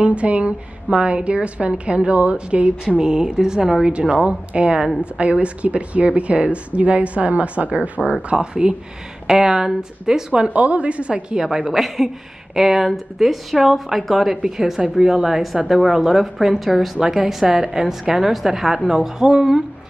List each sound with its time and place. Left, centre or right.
0.0 s a woman's voice: right
4.2 s a woman's voice: right
9.3 s speech: centre
10.5 s a woman's voice: right
11.7 s speech: centre
15.7 s speech: centre